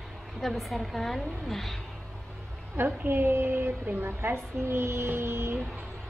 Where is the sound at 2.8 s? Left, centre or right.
Right.